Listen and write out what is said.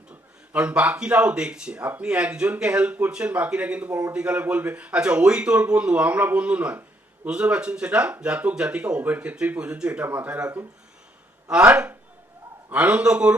কারণ বাকিরাও দেখছে, আপনি একজনকে হেল্প করছেন, বাকিরা কিন্তু পরবর্তীকালে বলবে আচ্ছা ওই তোর বন্ধু, আমরা বন্ধু নয়। বুঝতে পারছেন? সেটা জাতক জাতিকা উভয়ের ক্ষেত্রেই প্রযোজ্য, এটা মাথায় রাখুন। আর আনন্দ করুন।